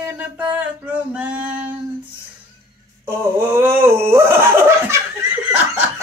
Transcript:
About romance. Oh.